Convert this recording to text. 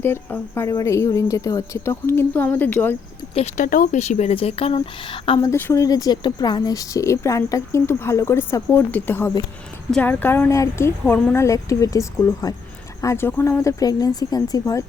বারে বারে ইউরিন যেতে হচ্ছে, তখন কিন্তু আমাদের জল তেষ্টাটাও বেশি বেড়ে যায়। কারণ আমাদের শরীরে যে একটা প্রাণ এসছে, এই প্রাণটাকে কিন্তু ভালো করে সাপোর্ট দিতে হবে, যার কারণে আর কি হরমোনাল অ্যাক্টিভিটিসগুলো হয়। আর যখন আমাদের প্রেগনেন্সি কনসিভ হয়।